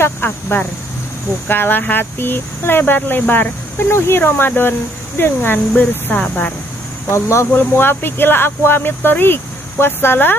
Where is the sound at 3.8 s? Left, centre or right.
Left.